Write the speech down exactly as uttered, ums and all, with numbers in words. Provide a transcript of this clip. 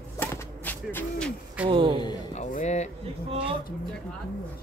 Oh, awe.